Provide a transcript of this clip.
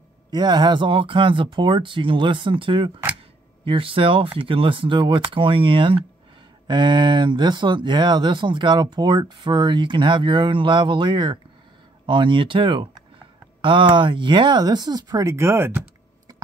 Yeah, it has all kinds of ports you can listen to yourself. You can listen to what's going in. And this one, yeah, this one's got a port for you can have your own lavalier on you too. Yeah, this is pretty good.